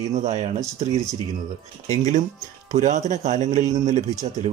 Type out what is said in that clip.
ചെയ്യുന്നതായാണ് ചിത്രീകരിച്ചിരിക്കുന്നത്. എങ്കിലും പുരാതന കാലങ്ങളിൽ നിന്ന് ലഭിച്ച തെളിവുകൾ.